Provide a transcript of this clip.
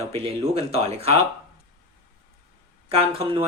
เราไปเรียนรู้กันต่อเลยครับ การคำนวณ